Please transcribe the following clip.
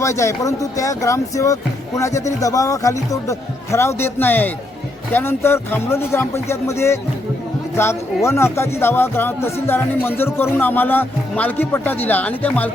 आहे, परंतु त्या ग्रामसेवक कुणाच्या तरी दबावाखाली तो ठराव देत नाही आहेत. त्यानंतर खामलोली ग्रामपंचायतमध्ये वन हक्काची दावा तहसीलदारांनी मंजूर करून आम्हाला मालकी पट्टा दिला आणि त्या मालकी.